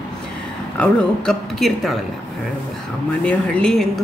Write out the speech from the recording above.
ಅವಳು ಕಪ್ಪಗಿರ್ತಾಳಲ್ಲ, ಸಾಮಾನ್ಯ ಹಳ್ಳಿ ಹೆಂಗಸು.